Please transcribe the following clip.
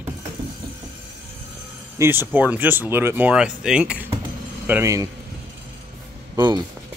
Need to support them just a little bit more, I think. But I mean, boom.